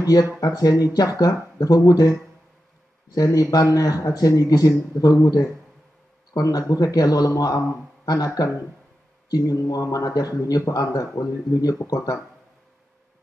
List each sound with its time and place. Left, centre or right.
0.0 s speech: left
3.3 s speech: left
6.3 s speech: left